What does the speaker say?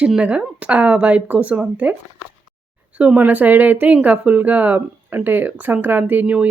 చిన్నగా ఆ వైబ్ కోసం అంతే. సో మన సైడ్ అయితే ఇంకా ఫుల్గా అంటే సంక్రాంతి, న్యూ.